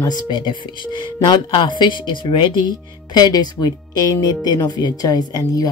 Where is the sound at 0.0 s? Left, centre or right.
Left.